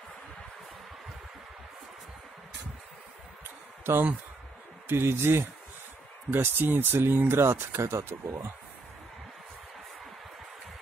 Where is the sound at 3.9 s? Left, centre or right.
Right.